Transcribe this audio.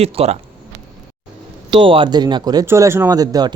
করা। তো আর দেরি না করে চলে আসুন আমাদের দেওয়া।